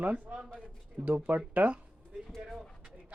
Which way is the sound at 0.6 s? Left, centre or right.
Right.